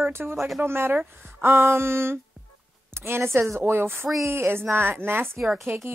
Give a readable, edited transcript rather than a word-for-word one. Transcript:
Too, like it don't matter. And it says it's oil free, it's not masky or cakey.